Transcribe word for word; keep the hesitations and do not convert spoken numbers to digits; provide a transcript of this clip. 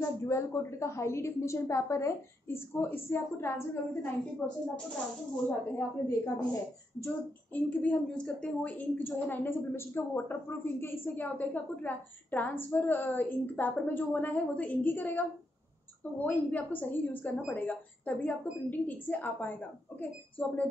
Dual coated का highly definition paper है। इसको इससे आपको ट्रांसफर करोगे तो नाइन्टी परसेंट आपको ट्रांसफर हो जाते हैं, आपने देखा भी है। जो इंक भी हम यूज़ करते हैं वो इंक जो है nine nine sublimation का water proof ink है। इससे क्या होता है कि आपको ट्रा, transfer ink paper में जो होना है वो तो इंक ही करेगा, तो वो इंक भी आपको सही यूज़ करना पड़ेगा, तभी आपको प्रिंटिंग ठीक से आ पाएगा। ओके, सो आपने।